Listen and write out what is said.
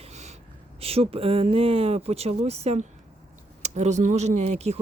Щоб не почалося розмноження якихось.